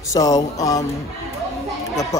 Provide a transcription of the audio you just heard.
So